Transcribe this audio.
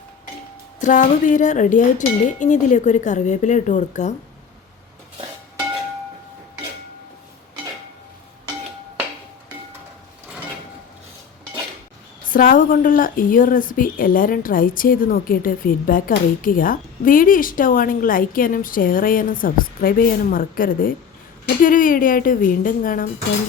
സ്രാവ് പീര റെഡിയായിട്ടുണ്ട്. ഇനി ഇതിലേക്കൊരു കറിവേപ്പില ഇട്ട് കൊടുക്കാം. സ്രാവ് കൊണ്ടുള്ള ഈ ഒരു റെസിപ്പി എല്ലാവരും ട്രൈ ചെയ്ത് നോക്കിയിട്ട് ഫീഡ്ബാക്ക് അറിയിക്കുക. വീഡിയോ ഇഷ്ടമാണെങ്കിൽ ലൈക്ക് ചെയ്യാനും ഷെയർ ചെയ്യാനും സബ്സ്ക്രൈബ് ചെയ്യാനും മറക്കരുത്. മറ്റൊരു വീഡിയോ ആയിട്ട് വീണ്ടും കാണാം. Thank.